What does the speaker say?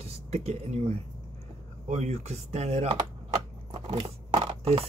To stick it anywhere, or you could stand it up with this.